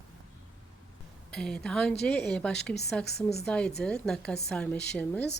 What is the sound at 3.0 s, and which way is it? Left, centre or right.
Speech, left.